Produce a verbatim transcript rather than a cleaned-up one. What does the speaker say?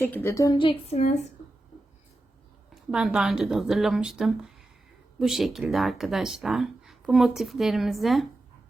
Şekilde döneceksiniz. Ben daha önce de hazırlamıştım. Bu şekilde arkadaşlar. Bu motiflerimizi.